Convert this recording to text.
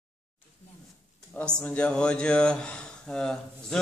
Azt mondja, hogy